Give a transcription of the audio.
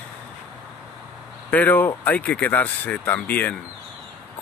Pero hay que quedarse también.